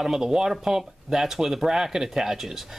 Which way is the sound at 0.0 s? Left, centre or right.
Centre.